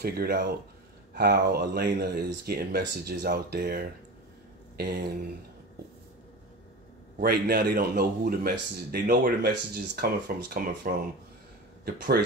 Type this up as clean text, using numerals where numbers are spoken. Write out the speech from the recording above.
Figured out how Elena is getting messages out there, and right now they don't know who the message. They know where the message is coming from. It's coming from the prison.